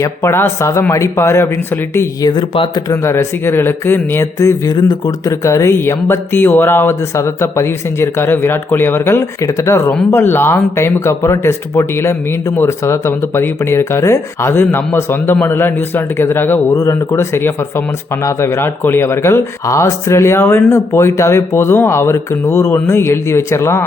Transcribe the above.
எப்படா சதம் அடிப்பாரு அப்படின்னு சொல்லிட்டு எதிர்பார்த்துட்டு இருந்த ரசிகர்களுக்கு நேத்து விருந்து கொடுத்திருக்காரு. 81வது சதத்தை பதிவு செஞ்சிருக்காரு விராட் கோலி அவர்கள். கிட்டத்தட்ட ரொம்ப லாங் டைமுக்கு அப்புறம் டெஸ்ட் போட்டியில மீண்டும் ஒரு சதத்தை வந்து பதிவு பண்ணியிருக்காரு. அது நம்ம சொந்த மண்ணில் நியூசிலாந்துக்கு எதிராக ஒரு ரன் கூட சரியா பர்ஃபார்மன்ஸ் பண்ணாத விராட் கோலி அவர்கள் ஆஸ்திரேலியாவுன்னு போயிட்டாவே போதும், அவருக்கு 101 எழுதி வச்சிடலாம்.